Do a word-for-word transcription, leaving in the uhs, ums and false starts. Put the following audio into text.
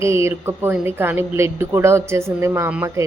ఇరుక్కుపోయింది, కానీ బ్లడ్ కూడా వచ్చేసింది మా అమ్మకి.